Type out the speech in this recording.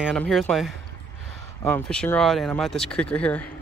And I'm here with my fishing rod, and I'm at this creek right here.